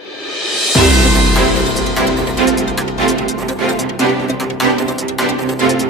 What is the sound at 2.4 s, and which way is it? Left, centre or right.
Music, centre.